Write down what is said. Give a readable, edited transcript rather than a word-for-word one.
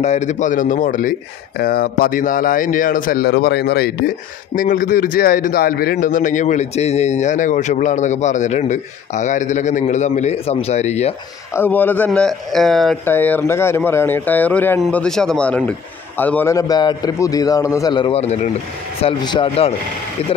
2011 model, 14,000 രൂപയാണ് seller പറയുന്ന rate. നിങ്ങൾക്ക് തീർച്ചയായിട്ടും താല്പര്യം ഉണ്ടെന്നുണ്ടെങ്കിൽ വിളിച്ച് കഴിഞ്ഞ് കഴിഞ്ഞാൽ നെഗോഷ്യബിൾ ആണെന്നൊക്കെ പറഞ്ഞിട്ടുണ്ട്. ആ കാര്യത്തിലൊക്കെ നിങ്ങൾ തമ്മിൽ സംസാരിക്കുക. അതുപോലെ തന്നെ ടയറിന്റെ കാര്യം പറയുകയാണെങ്കിൽ ടയർ ഒരു 80% ഉണ്ട്. അതുപോലെ തന്നെ ബാറ്ററി പുതിയതാണെന്ന് സെല്ലർ പറഞ്ഞിട്ടുണ്ട്. സെൽഫ് സ്റ്റാർട്ടാണ്. ഇത്ര.